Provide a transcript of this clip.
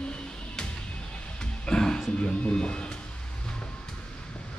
90.